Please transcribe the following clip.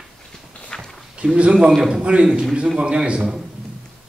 김일성 광장, 북한에 있는 김일성 광장에서.